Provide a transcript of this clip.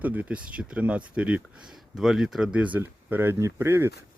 2013 рік, 2 літра дизель, передній привід.